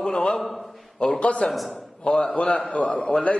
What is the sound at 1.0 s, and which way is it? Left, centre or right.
A man's voice, left.